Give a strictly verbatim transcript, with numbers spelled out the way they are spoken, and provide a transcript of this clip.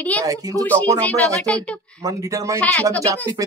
খুব হ্যাঁ, কিন্তু তখন খুশি যে ব্যাপারটা আমরা এত একটু মানে ডিটারমাইন্ড হ্যাঁ ছিলাম যে চাকরি।